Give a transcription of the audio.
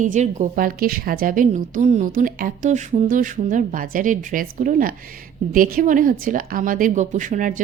নিজের গোপালকে সাজাবে নতুন নতুন এত সুন্দর সুন্দর বাজারের ড্রেসগুলো না দেখে মনে হচ্ছিল আমাদের গোপু সোনার।